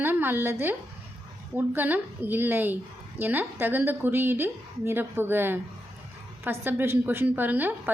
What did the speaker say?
அல்லது உட்கணம் இல்லை என தகுந்த குறியீடு நிரப்புக. First subdivision question பாருங்கள்.